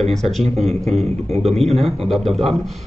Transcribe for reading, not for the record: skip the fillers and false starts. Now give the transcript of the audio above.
Venha certinho com o domínio, né? O www.